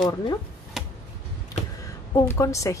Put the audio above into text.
Un consejo.